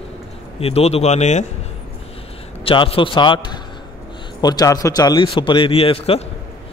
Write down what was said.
ये दो दुकानें हैं, 460 और 440 सुपर एरिया है इसका।